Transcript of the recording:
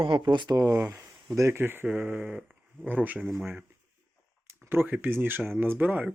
Просто в деяких грошей немає. Трохи пізніше назбираю.